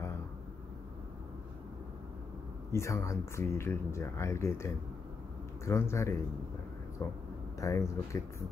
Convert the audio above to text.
이상한 부위를 이제 알게 된 그런 사례입니다. 그래서 다행스럽게 두